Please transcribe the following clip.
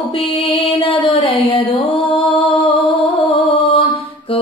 ಕೌಪೀನ ದೊರೆಯದೋ.